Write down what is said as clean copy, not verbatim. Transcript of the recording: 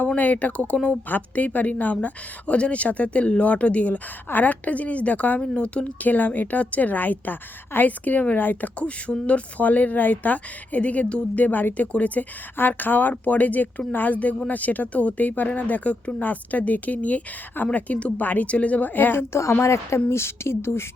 না, এটা কখনো ভাবতেই পারি না আমরা। ওই জন্য সাথে সাথে লটও দিয়ে গেলো। আর একটা জিনিস দেখো, আমি নতুন খেলাম, এটা হচ্ছে রায়তা, আইসক্রিমের রায়তা, খুব সুন্দর ফলের রায়তা। এদিকে দুধ দিয়ে বাড়িতে করেছে। আর খাওয়ার পরে যে একটু নাচ দেখবো না সেটা তো হতেই পারে না। দেখো একটু নাচটা দেখে নিয়ে আমরা কিন্তু বাড়ি চলে যাবো। কিন্তু আমার একটা মিষ্টি দুষ্টু।